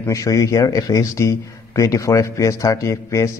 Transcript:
Let me show you here, FHD, 24 FPS, 30 FPS.